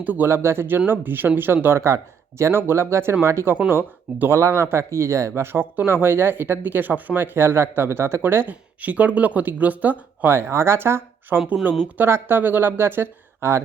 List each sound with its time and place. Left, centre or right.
0.0 s speech: right
1.6 s speech: right
10.3 s speech: right